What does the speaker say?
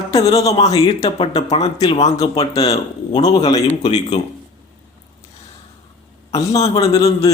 சட்டவிரோதமாக ஈட்டப்பட்ட பணத்தில் வாங்கப்பட்ட உணவுகளையும் குறிக்கும். அல்லாஹ்விடமிருந்து